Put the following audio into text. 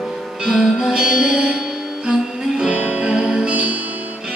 터널을 걷는 걸까.